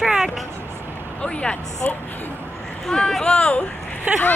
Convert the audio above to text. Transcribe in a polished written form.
Track. Oh yes. Oh. Whoa.